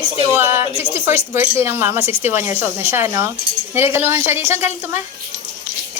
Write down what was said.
61, 61st birthday ng mama, 61 years old na siya, no? Niregaluhan siya niya. Saan galing to, ma?